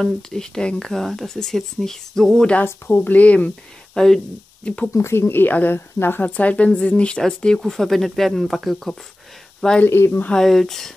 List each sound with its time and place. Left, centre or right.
0.0 s speech: centre
2.6 s speech: left
3.9 s speech: centre
4.6 s speech: centre
4.9 s speech: left; by 8.9 s centre
9.8 s speech: left
10.3 s speech: centre